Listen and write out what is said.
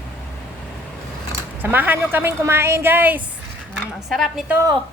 Samahan nyo kaming kumain, guys. Ang sarap nito.